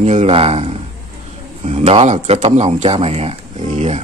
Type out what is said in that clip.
Như là đó là cái tấm lòng cha mẹ thì.